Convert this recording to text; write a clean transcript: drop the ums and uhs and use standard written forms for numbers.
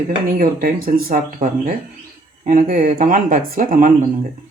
நீங்கள் ஒரு டைம் செஞ்சு சாப்பிட்டு பாருங்கள். எனக்கு கமெண்ட் பாக்ஸில் கமெண்ட் பண்ணுங்கள்.